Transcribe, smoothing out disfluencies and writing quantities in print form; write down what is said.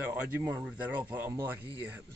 I didn't want to rip that off, but I'm lucky.